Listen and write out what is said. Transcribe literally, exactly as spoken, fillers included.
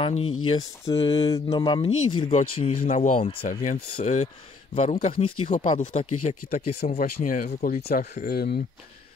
Jest, no, ma mniej wilgoci niż na łące, więc w warunkach niskich opadów, takich jakie takie są właśnie w okolicach